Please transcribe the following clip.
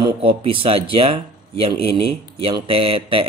Copy saja yang ini, yang TTL.